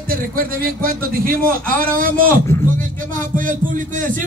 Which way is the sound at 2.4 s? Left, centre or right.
Centre.